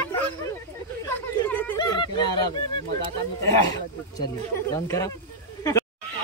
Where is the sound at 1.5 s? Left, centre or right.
Centre.